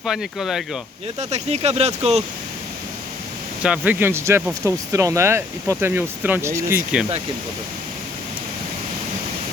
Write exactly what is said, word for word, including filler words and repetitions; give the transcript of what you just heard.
Panie kolego. Nie ta technika, bratku. Trzeba wygiąć drzewo w tą stronę i potem ją strącić Ja idę z kijkiem. Takiem potem.